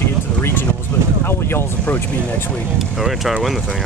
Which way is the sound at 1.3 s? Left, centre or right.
Left.